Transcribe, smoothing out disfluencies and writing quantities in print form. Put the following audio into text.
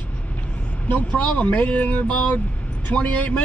No problem. Made it in about 28 minutes.